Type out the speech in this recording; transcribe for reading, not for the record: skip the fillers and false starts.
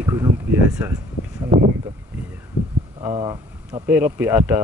Gunung biasa. Seneng gitu. Iya. Tapi lebih ada.